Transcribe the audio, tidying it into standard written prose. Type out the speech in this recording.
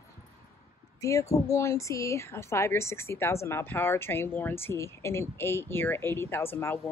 Vehicle warranty, a 5-year, 60,000 mile powertrain warranty, and an 8-year, 80,000 mile